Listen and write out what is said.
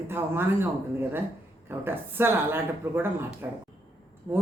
ఎంత అవమానంగా ఉంటుంది కదా. కాబట్టి అస్సలు అలాంటప్పుడు కూడా మాట్లాడు.